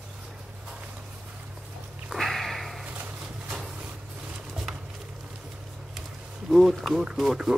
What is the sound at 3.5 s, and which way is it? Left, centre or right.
Vehicle, centre.